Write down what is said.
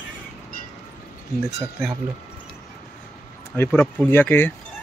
देख सकते हैं आप लोग। अभी पूरा पुलिया के।